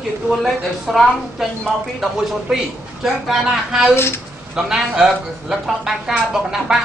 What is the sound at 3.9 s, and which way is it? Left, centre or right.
Speech, left.